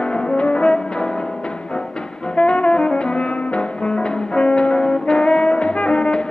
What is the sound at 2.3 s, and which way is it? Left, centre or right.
Music, left.